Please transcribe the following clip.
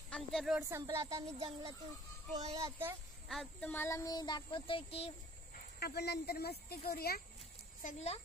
आमचा रोड संपला, आता आम्ही जंगलातून पोहायला जातोय. तुम्हाला मी दाखवतोय की आपण नंतर मस्ती करूया सगळं.